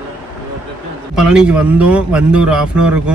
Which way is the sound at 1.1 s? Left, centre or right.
Centre.